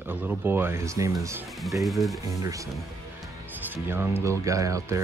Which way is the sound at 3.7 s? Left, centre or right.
Centre.